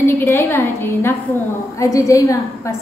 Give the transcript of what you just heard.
નીકળે આવ્યા એટલે નાખવું આજે જ આવ્યા. પાછા.